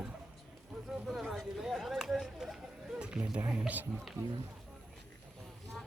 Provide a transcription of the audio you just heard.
Teklay Daniel Singh.